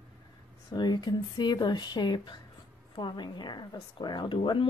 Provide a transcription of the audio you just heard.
So you can see the shape forming here of a square. I'll do one